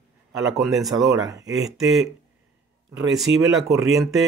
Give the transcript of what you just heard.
a la condensadora. Este recibe la corriente